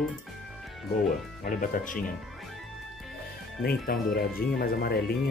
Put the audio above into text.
Boa, olha a batatinha. Nem tão douradinha, mas amarelinha.